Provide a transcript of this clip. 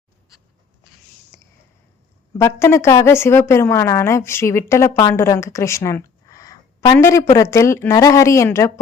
பக்தனுக்காக சிவபெருமானான ஸ்ரீ விட்டல பாண்டுரங்க கிருஷ்ணன். பண்டரிபுரத்தில் நரஹரி என்ற